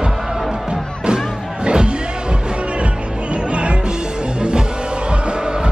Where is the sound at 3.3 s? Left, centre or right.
Right.